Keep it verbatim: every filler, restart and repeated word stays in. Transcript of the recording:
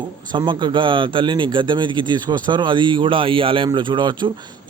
సమ్మక్క తల్లిని గద్దె మీదకి తీసుకొస్తారు. అది కూడా ఈ ఆలయంలో చూడవచ్చు.